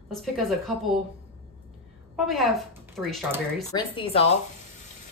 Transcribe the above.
Let's pick us a couple, probably have 3 strawberries. Rinse these off.